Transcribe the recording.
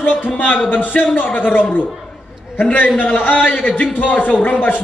Surok thymmai ba ban siang noh da ka rong ruh. Hynrei ynda nga la ai ïa ka jingthoh sha u rangbah.